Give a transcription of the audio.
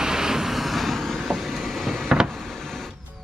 (no speech)